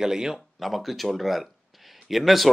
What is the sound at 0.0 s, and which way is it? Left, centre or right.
Speech, centre.